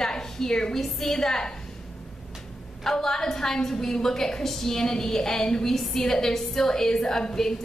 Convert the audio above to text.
That here. We see that a lot of times we look at Christianity and we see that there still is a big